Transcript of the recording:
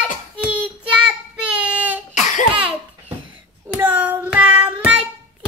No mama.